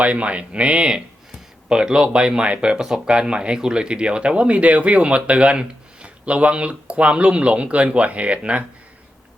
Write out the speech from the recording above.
ใหม่ นี่ เปิดโลกใบใหม่ เปิดประสบการณ์ใหม่ให้คุณเลยทีเดียว แต่ว่ามีDevil มาเตือน ระวังความลุ่มหลงเกินกว่าเหตุนะ